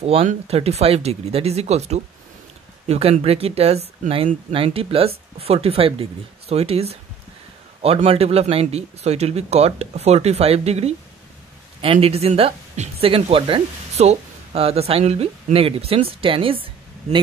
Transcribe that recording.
135 degree, that is equals to, you can break it as 90 plus 45 degree. So it is odd multiple of 90, so it will be cot 45 degree, and it is in the second quadrant, so the sign will be negative since tan is negative.